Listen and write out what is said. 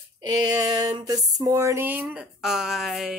And this morning I